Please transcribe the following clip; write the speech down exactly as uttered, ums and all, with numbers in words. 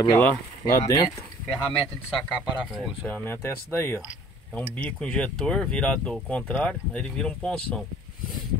Lá, lá dentro. Ferramenta de sacar parafuso. É, a ferramenta é essa daí, ó. É um bico injetor virado ao contrário, aí ele vira um ponção.